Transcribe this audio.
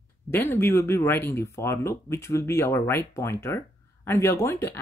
Then we will be writing the for loop, which will be our right pointer, and we are going to